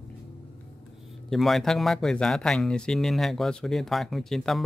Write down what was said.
Thì mọi thắc mắc về giá thành thì xin liên hệ qua số điện thoại 0983.